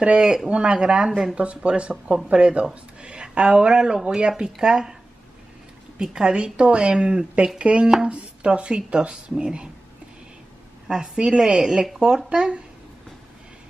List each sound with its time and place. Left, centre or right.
0.0 s a man's voice: right
6.1 s speech: right
10.9 s speech: centre